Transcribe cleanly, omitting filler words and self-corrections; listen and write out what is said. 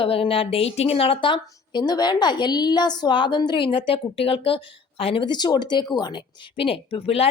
പിന്നെ ഡേറ്റിങ് നടത്താം എന്ന് വേണ്ട എല്ലാ സ്വാതന്ത്ര്യവും ഇന്നത്തെ കുട്ടികൾക്ക് അനുവദിച്ചു കൊടുത്തേക്കുവാണ്. പിന്നെ പിള്ളേർ.